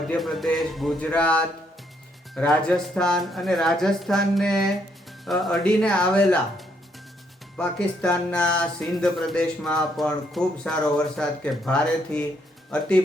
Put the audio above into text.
મધ્યપ્રદેશ, ગુજરાત, રાજસ્થાન અને રાજસ્થાનને અડીને આવેલા પાકિસ્તાનના સિંધ પ્રદેશમાં પણ ખૂબ સારો વરસાદ કે ભારેથી અતિ.